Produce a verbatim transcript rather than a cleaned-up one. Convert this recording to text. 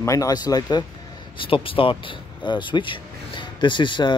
Main isolator stop start uh, switch. This is uh,